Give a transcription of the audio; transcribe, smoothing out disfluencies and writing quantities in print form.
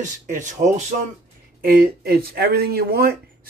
It's wholesome. It's everything you want.